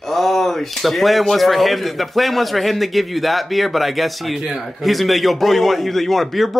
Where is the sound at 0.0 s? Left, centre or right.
Centre.